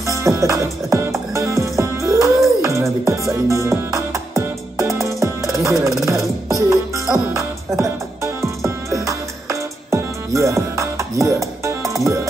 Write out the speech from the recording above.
ណាវាគិតស្អីវានេះរញ៉ៃ JM Yeah.